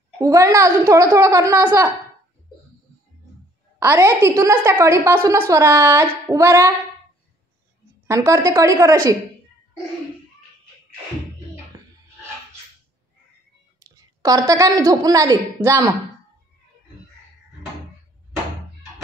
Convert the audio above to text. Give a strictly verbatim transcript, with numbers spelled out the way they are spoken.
उघड ना अजून थोडं थोडं कर ना असं. अरे तिथूनच त्या कडीपासूनच स्वराज उभा राहा आणि करते कडी कर अशी. करतं का? मी झोपून आली, जा मग.